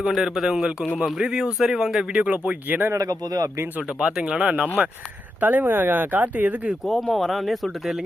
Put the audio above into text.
கொண்டு இருப்பது உங்கள் குங்குமம் ரிவ்யூ. சரி வாங்க வீடியோக்குள்ளே போய் என்ன நடக்க போகுது அப்படின்னு சொல்லிட்டு பார்த்தீங்களன்னா, நம்ம தலைவன் கார்த்தி எதுக்கு கோபமாக வரான்னே சொல்லிட்டு தெரியலங்க.